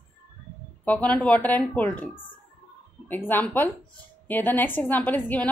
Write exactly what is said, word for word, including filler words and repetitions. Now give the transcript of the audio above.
Coconut water and cold drinks. Example, here the next example is given.